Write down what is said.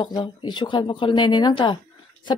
Zo, i chu khan ma khol ne ne nang ta.